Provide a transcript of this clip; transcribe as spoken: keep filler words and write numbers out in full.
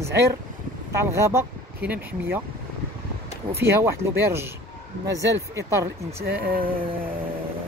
زعير تاع الغابة كاينه محمية وفيها واحد l'auberge مازال في إطار الانت... آه،.